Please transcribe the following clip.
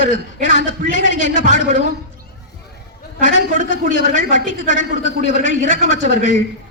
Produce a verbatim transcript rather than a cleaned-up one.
ஏன்னா அந்த பிள்ளைகள் இங்க என்ன பாடுபடும்? கடன் கொடுக்கக்கூடியவர்கள், வட்டிக்கு கடன் கொடுக்கக்கூடியவர்கள் இரக்கமற்றவர்கள்.